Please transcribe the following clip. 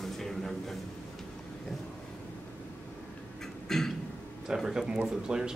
The team and everything. Yeah. Time for a couple more for the players.